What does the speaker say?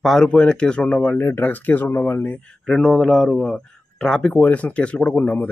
పారిపోయిన కేసులు ఉన్న వాళ్ళని, డ్రగ్స్ కేసులు ఉన్న వాళ్ళని, 206 ట్రాఫిక్ వైలేషన్ కేసులు కూడా కొన్ని నమోదు.